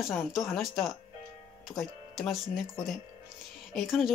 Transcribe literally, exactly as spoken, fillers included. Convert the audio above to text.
さんと話したとか言ってますね、ここで。えー、彼女。